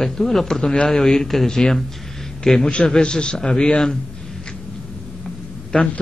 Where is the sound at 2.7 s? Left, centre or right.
Centre.